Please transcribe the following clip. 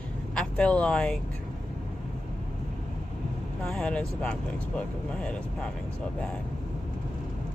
I feel like my head is about to explode because my head is pounding so bad.